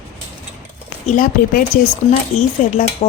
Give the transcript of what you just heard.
ఇలా ప్రిపేర్ చేసుకున్న ఈ సెర్లాక్.